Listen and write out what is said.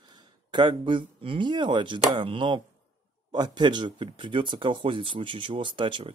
Как бы мелочь, да, но опять же придется колхозить, в случае чего стачивать.